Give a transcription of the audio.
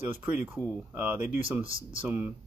It was pretty cool. They do some.